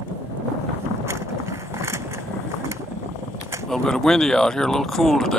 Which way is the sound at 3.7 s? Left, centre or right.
Centre.